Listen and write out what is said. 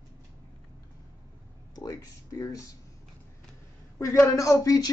Blake Spears. We've got an O-Pee-Chee.